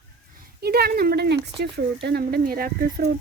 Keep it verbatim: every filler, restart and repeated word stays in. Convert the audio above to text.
ഇതാണ് നമ്മുടെ next fruit, നമ്മുടെ മിറാക്കിൾ ഫ്രൂട്ട്.